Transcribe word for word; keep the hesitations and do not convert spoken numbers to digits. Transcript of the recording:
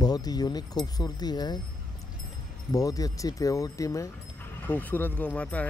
बहुत ही यूनिक खूबसूरती है, बहुत ही अच्छी प्योरिटी में खूबसूरत गौ माता है।